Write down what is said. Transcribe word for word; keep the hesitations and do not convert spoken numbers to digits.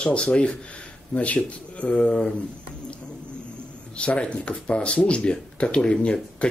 Своих, значит, э, соратников по службе, которые мне.